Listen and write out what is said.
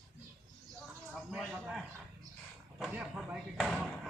ครับแม่ครับแม่ เนี่ยเข้าไปใกล้ๆ